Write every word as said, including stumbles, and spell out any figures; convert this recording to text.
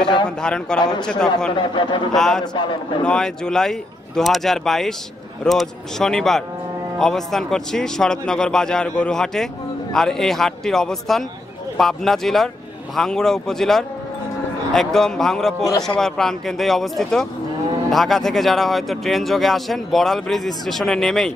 যখন ধারণ করা হচ্ছে তখন আজ নয় জুলাই দু হাজার বাইশ রোজ শনিবার অবস্থান করছি শরৎনগর বাজার গরুহাটে। আর এই হাটটির অবস্থান পাবনা জেলার ভাঙ্গুড়া উপজেলার একদম ভাঙ্গুড়া পৌরসভার প্রাণকেন্দ্রে অবস্থিত। ঢাকা থেকে যারা হয়তো ট্রেন যোগে আসেন, বড়াল ব্রিজ স্টেশনে নেমেই।